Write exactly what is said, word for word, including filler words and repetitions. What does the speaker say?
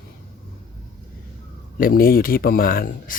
เล่มนี้อยู่ที่ประมาณ